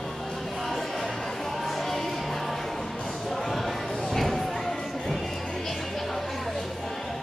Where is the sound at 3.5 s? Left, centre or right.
Centre.